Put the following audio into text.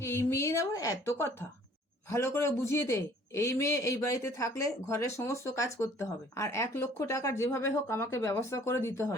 এই মেয়ের আবার এত কথা! ভালো করে বুঝিয়ে দে, এই মেয়ে এই বাড়িতে থাকলে ঘরের সমস্ত কাজ করতে হবে, আর 1 লক্ষ টাকার যেভাবে হোক আমাকে ব্যবস্থা করে দিতে হবে।